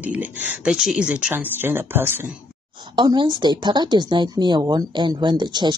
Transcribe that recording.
That she is a transgender person. On Wednesday, Pakade's nightmare won't end when the church.